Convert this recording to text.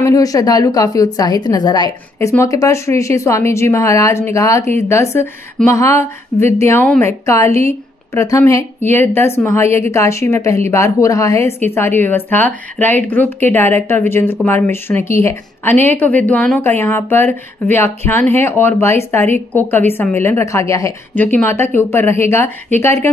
शामिल हुए श्रद्धालु काफी उत्साहित नजर आए। इस मौके पर श्री श्री स्वामी जी महाराज ने कहा कि 10 महाविद्याओं में काली प्रथम है। ये 10 महायज्ञ काशी में पहली बार हो रहा है। इसकी सारी व्यवस्था राइट ग्रुप के डायरेक्टर विजेंद्र कुमार मिश्र ने की है। अनेक विद्वानों का यहाँ पर व्याख्यान है और 22 तारीख को कवि सम्मेलन रखा गया है जो कि माता के ऊपर रहेगा। ये कार्यक्रम।